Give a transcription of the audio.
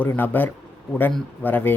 நபர் உடன் வர வேண்டும்.